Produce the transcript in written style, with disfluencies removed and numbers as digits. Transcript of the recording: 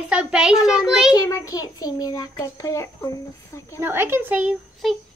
So basically, the camera can't see me that good. Put it on the second. No, I can see you. See?